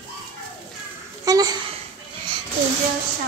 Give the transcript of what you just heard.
Ano? Video.